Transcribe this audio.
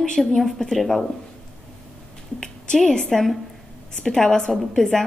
Się w nią wpatrywał. Gdzie jestem? Spytała słabo Pyza,